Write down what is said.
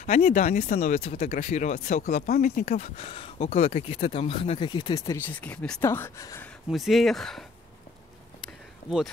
Они, да, они становятся фотографироваться около памятников, около каких-то там, на каких-то исторических местах, музеях. Вот.